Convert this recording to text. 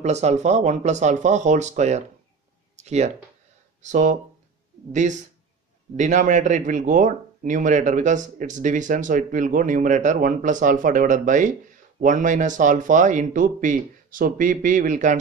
Plus alpha 1 plus alpha whole square here. So this denominator, it will go numerator because it's division, so it will go numerator, 1 plus alpha divided by 1 minus alpha into p. So pp will cancel.